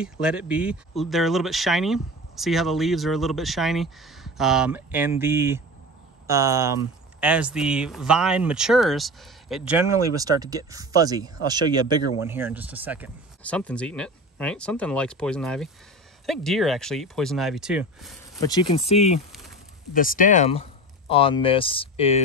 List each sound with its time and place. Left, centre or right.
0.0 s speech: centre
18.5 s speech: centre